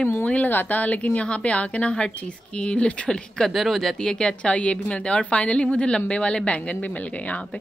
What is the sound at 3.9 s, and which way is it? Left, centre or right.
A woman's voice, centre.